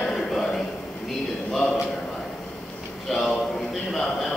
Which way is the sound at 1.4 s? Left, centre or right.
Centre.